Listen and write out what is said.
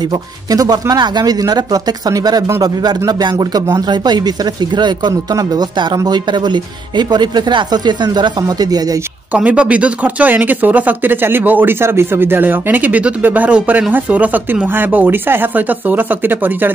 କିନ୍ତୁ ବର୍ତ୍ତମାନ ଆଗାମୀ ଦିନରେ ପ୍ରତ୍ୟେକ ଶନିବାର ଏବଂ ରବିବାର ଦିନ ବ୍ୟାଙ୍କଗୁଡ଼ିକ ବନ୍ଦ ରହିବ। ଏହି ବିଷୟରେ ଶୀଘ୍ର ଏକ ନୂତନ ବ୍ୟବସ୍ଥା ଆରମ୍ଭ ହୋଇପାରେ ବୋଲି ଏହି ପରିପ୍ରେକ୍ଷୀରେ ଆସୋସିଏସନ ଦ୍ୱାରା ସମ୍ମତି ଦିଆଯାଇଛି। କମିବ ବିଦ୍ୟୁତ ଖର୍ଚ୍ଚ, ଏଣିକି ସୌରଶକ୍ତିରେ ଚାଲିବ ଓଡ଼ିଶାର ବିଶ୍ୱବିଦ୍ୟାଳୟ। ଏଣିକି ବିଦ୍ୟୁତ ବ୍ୟବହାର ଉପରେ ନୁହେଁ, ସୌରଶକ୍ତି ମୁହାଁ ହେବ ଓଡ଼ିଶା। ଏହା ସହିତ ସୌରଶକ୍ତିରେ ପରିଚାଳିତ।